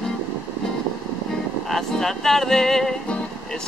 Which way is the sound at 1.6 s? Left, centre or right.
Centre.